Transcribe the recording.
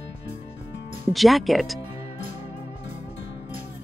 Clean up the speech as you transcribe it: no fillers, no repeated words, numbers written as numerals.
Jacket.